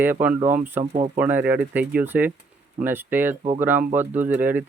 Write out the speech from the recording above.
તે પણ ડોમ સંપૂર્ણપણે રેડી થઈ ગયું છે અને સ્ટેજ પ્રોગ્રામ બધું જ રેડી.